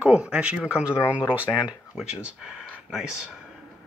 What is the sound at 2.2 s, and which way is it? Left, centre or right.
Speech, centre.